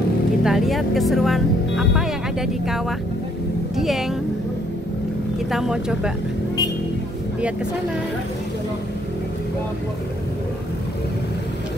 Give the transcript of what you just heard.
Kita lihat keseruan apa yang ada di Kawah Dieng. Kita mau coba lihat ke sana.